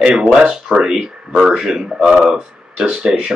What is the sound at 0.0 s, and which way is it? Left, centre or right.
Speech, centre.